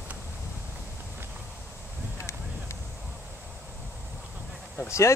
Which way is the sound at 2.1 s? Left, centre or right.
Left.